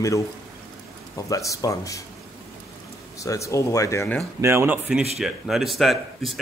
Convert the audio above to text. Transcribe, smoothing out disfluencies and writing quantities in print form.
Middle of that sponge. So it's all the way down now. Now we're not finished yet. Notice that this